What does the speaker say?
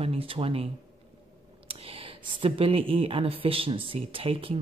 2020. Stability and efficiency, taking